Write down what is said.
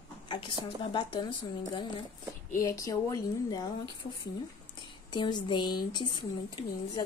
Aqui são as barbatanas, se não me engano, né? E aqui é o olhinho dela, olha que fofinho. Tem os dentes, são muito lindos.